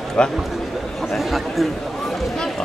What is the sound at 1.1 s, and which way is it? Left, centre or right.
Chatter, centre.